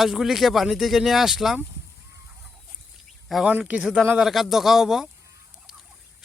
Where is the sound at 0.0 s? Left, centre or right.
Centre.